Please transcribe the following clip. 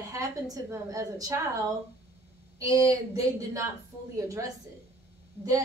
Happened to them as a child and they did not fully address it. That